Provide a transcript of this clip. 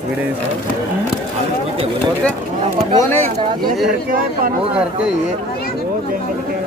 वो नहीं, वो घर के ये।